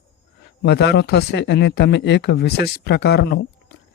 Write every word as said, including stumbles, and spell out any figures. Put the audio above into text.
વધારો થશે અને તમે એક વિશેષ પ્રકારનો.